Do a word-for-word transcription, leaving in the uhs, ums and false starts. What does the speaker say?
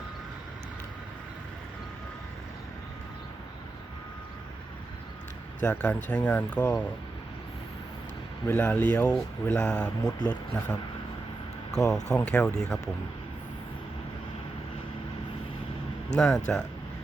จากการใช้งานก็ เวลาเลี้ยวเวลามุดรถนะครับ ก็คล่องแคล่วดีครับผม น่าจะ